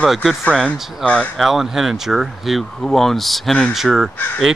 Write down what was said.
A good friend, Alan Henninger, who owns Henninger